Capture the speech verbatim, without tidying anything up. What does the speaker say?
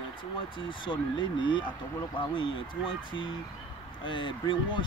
Tí wọ́n ti sọnù lénìí, àtọ̀pọ̀lọpọ̀ àwọn èèyàn tí wọ́n ti brainwash.